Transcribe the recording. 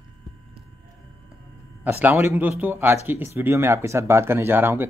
अस्सलाम वालेकुम दोस्तों, आज की इस वीडियो में आपके साथ बात करने जा रहा हूं कि।